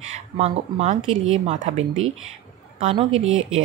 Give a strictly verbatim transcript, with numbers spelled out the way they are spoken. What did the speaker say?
मांग मांग के लिए माथा बिंदी, कानों के लिए।